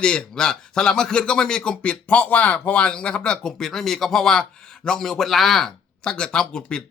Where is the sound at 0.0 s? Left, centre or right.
Left.